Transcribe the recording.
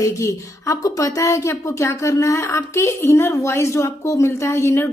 आपको पता है कि आपको क्या करना है। आपके इनर वॉइस जो आपको मिलता है, इनर।